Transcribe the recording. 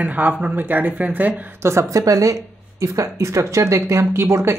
And half note में क्या difference है। तो सबसे पहले इसका स्ट्रक्चर देखते हैं हम, कीबोर्ड का।